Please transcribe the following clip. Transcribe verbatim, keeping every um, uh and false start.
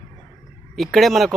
ఇక్కడే మనకు.